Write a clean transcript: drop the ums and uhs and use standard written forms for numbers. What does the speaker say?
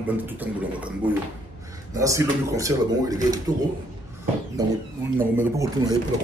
Bandi totambola makambo oyo. Nasi lobi concert na bango elekaki kitoko. Nakomeka mpe kotuna ye mpona.